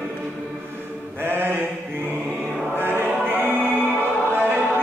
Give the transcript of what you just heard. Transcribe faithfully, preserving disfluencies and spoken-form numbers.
Let it be, let it be, let it be.